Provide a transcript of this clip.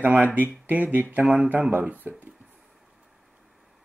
තමයි දිට්ඨේ දිට්ඨමන්තම් භවිස්සති.